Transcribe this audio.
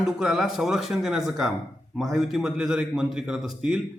डुकराला संरक्षण देण्याचं काम महायुतीमधले जर एक मंत्री करत असतील.